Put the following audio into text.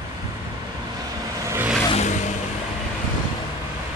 (no speech)